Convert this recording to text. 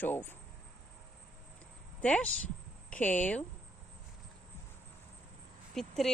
Теж кейл.